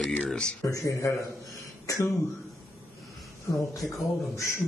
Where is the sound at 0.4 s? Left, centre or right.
Centre.